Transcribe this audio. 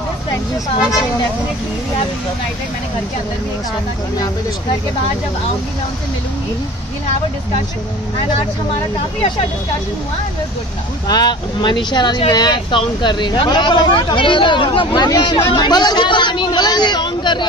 Friendship definitely we have reunited. मैंने घर के अंदर भी कहा था कि मैं घर के बाहर जब आऊँगी, मैं उनसे मिलूंगी, we'll have a discussion and आज हमारा काफ़ी अच्छा डिस्कशन हुआ and we good now. Manisha Rani नया सॉन्ग कर रही है। मनीषा रानी नया सॉन्ग कर रही है।